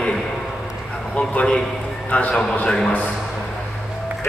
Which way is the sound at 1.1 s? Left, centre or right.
Left.